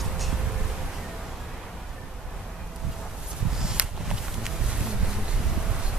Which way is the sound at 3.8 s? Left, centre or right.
Right.